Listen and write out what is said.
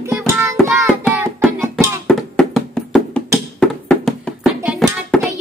வாங்காத பணத்தை. அட நாட்டை.